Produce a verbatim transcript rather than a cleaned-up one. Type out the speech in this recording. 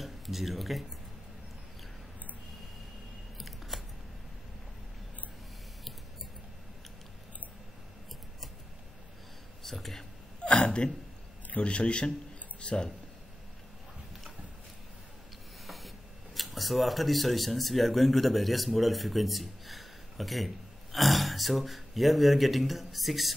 zero. Okay, so okay, then go to solution, solve. So after these solutions, we are going to the various modal frequency. Okay, so here we are getting the six.